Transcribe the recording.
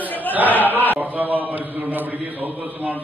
వర్షాభావ పరిస్థితులు ఉన్నప్పటికీ సౌత్.